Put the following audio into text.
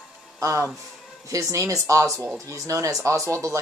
His name is Oswald. He's known as Oswald the